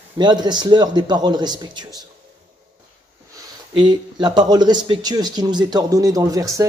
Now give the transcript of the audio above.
Mais adresse-leur des paroles respectueuses. Et la parole respectueuse qui nous est ordonnée dans le verset,